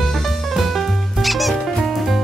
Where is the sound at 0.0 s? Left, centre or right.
Centre.